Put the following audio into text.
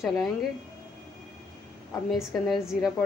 चलाएंगे। अब मैं इसके अंदर ज़ीरा पाउडर।